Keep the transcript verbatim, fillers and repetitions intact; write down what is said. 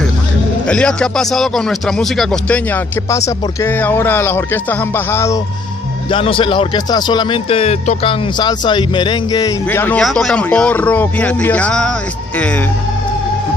Elías, ¿qué ha pasado con nuestra música costeña? ¿Qué pasa? ¿Por qué ahora las orquestas han bajado? Ya no sé, las orquestas solamente tocan salsa y merengue y ya no Bueno, ya, tocan bueno, ya, porro, fíjate, cumbias. Ya, eh,